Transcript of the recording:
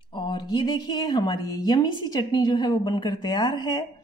और ये देखिए हमारी ये यमी सी चटनी जो है वो बनकर तैयार है।